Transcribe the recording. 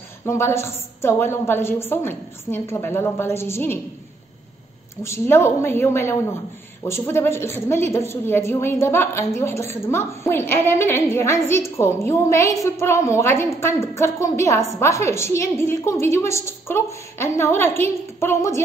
L'emballage خص حتى هو l'emballage يوصلني، خصني نطلب على l'emballage يجيني. واش لا وما هي وما لونها. وشوفوا دابا الخدمة اللي درتو لي هاد يومين، دابا عندي واحد الخدمة. المهم أنا من عندي غنزيدكم يومين في البرومو، غادي نبقى نذكركم بها صباح وعشية، ندير لكم فيديو باش تفكروا انه راه كاين برومو ديال.